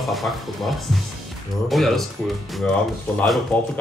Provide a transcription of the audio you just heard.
Verpackt, guck mal. Oh ja, das ist cool. Ja, mit Ronaldo Portugal.